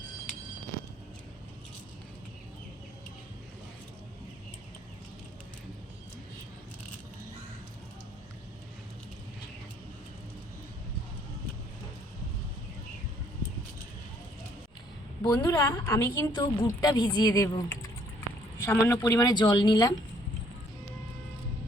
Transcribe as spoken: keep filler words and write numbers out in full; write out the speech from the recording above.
বন্ধুরা, আমি কিন্তু গুড়টা ভিজিয়ে দেব। সামান্য পরিমাণে জল নিলাম।